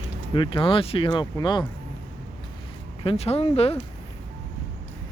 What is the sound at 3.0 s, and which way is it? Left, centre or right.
Speech, left.